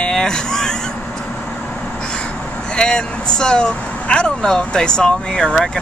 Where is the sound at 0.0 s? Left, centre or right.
Centre.